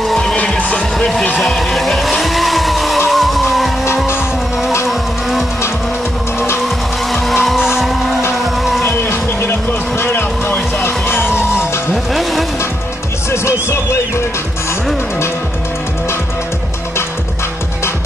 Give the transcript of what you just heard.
I'm gonna get some drifters out here next. There he is picking up those burnout points out there. He says, what's up, Lakeland?